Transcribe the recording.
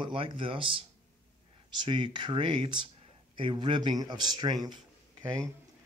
Like this, so you create a ribbing of strength, okay?